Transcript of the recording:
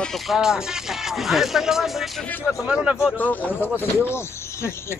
Tocada. Ah, está grabando, yo pensé que iba a tomar una foto. Estamos en vivo.